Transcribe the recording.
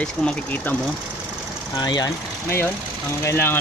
Guys, kung makikita mo, ayan. Ngayon, ang kailangan